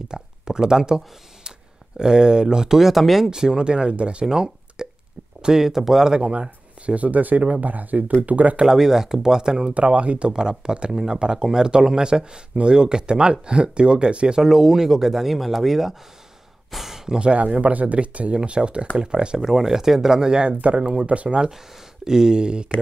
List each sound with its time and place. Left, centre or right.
0.1 s speech: centre
2.8 s speech: centre
3.3 s speech: centre
4.3 s a sound: centre
5.4 s speech: centre
6.1 s speech: right
8.6 s speech: centre
9.8 s speech: right
10.3 s speech: centre
17.2 s speech: right
19.3 s speech: centre; by 21.5 s right
22.0 s speech: centre